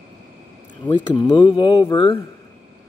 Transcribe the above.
We can move over.